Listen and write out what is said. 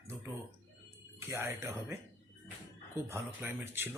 2টো কি 2:30 হবে। খুব ভালো ক্লাইমেট ছিল।